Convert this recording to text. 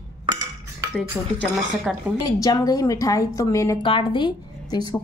तो ये छोटी चम्मच से करते हैं। जम गई मिठाई तो मैंने काट दी, तो इसको।